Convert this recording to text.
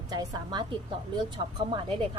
ใจสามารถติดต่อเลือกช็อปเข้ามาได้เลยค่ะ